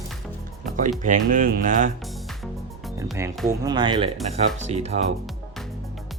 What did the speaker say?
แล้วก็อีกแผงหนึ่งนะ เป็นแผงโครงข้างในแหละนะครับ สีเทา